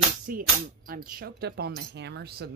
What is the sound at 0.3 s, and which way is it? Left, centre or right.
Speech, right.